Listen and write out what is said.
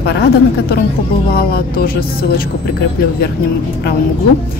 Парада, на котором побывала, тоже ссылочку прикреплю в верхнем правом углу.